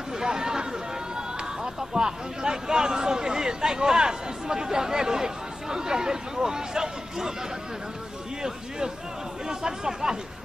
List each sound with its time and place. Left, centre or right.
0.2 s a sound: right
1.1 s speech: right
8.4 s speech: right